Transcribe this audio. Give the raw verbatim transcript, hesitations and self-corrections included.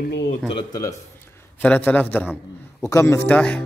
كله ثلاثة آلاف. ثلاثة آلاف درهم. وكم مفتاح؟